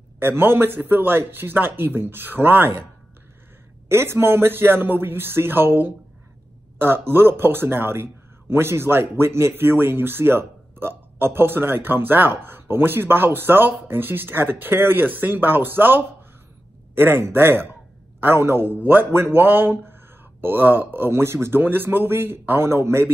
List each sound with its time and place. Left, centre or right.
0.2 s speech: right
3.9 s speech: right